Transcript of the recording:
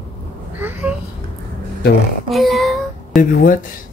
Hi. Hello. Baby, what?